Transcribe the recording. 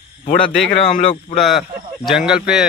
पूरा देख रहे हो हम लोग पूरा जंगल पे।